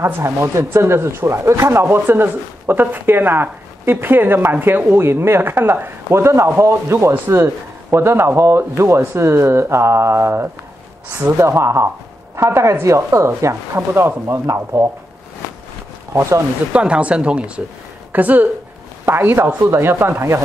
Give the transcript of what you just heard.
阿兹海默症真的是出来，我一看脑波真的是，我的天哪，一片的满天乌云，没有看到。我的脑波如果是10的话哈，它大概只有2这样，看不到什么脑波。我说你是断糖生酮饮食，可是打胰岛素的人要断糖要很。